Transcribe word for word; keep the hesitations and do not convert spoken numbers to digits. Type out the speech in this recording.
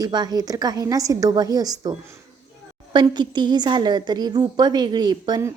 आहे तर काहींना सिद्धोबाही असतो. पण कितीही झालं तरी रूपं वेगळी पण.